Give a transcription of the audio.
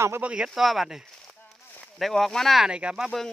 น้องไปเบิ่งเห็ดต่อบัดนี้ ได้ออกมาหน้านี่ก็มาเบิ่ง